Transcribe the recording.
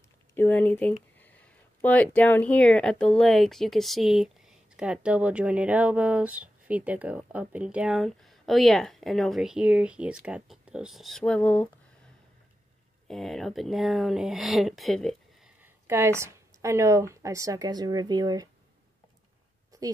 do anything. But down here at the legs, you can see he's got double jointed elbows, feet that go up and down. Oh yeah, and over here he has got those swivel and up and down and pivot. Guys, I know I suck as a reviewer. Please.